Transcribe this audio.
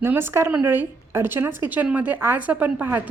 नमस्कार मंडळी, अर्चना's किचनमध्ये आज आपण पाहतो.